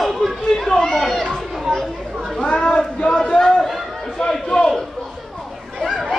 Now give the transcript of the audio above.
Goed clean daar, man. Is hy goal?